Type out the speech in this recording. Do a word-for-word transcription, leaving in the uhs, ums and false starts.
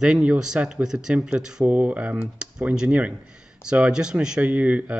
Then you're sat with a template for, um, for engineering. So I just want to show you uh,